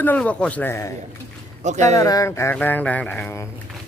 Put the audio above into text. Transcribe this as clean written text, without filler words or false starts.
Channel Wakosle. Oke. Tang tang tang tang tang.